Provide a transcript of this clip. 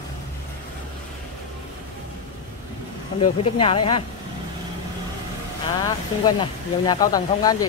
Con đường phía trước nhà đây ha. Xung quanh này nhiều nhà cao tầng không các anh chị.